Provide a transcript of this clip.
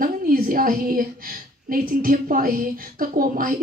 Nangni jeh a hi, Neichingthem pa hi, kakoma hi.